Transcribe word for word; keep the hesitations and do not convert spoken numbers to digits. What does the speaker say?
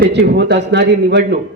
होत असणारी निवडणूक.